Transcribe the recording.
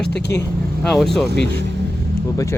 Ж таки. А, ось о, більший. Вибачаю.